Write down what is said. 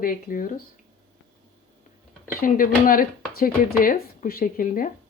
Ekliyoruz. Şimdi bunları çekeceğiz bu şekilde.